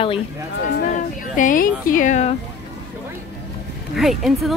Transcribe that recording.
Thank you. All right, into the